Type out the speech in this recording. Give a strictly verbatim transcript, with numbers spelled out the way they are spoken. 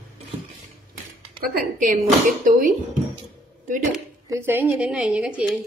Có tặng kèm một cái túi, túi đựng, túi giấy như thế này nha các chị.